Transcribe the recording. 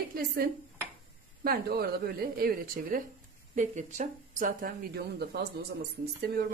Beklesin. Ben de o arada böyle evire çevire bekleteceğim. Zaten videomun da fazla uzamasını istemiyorum.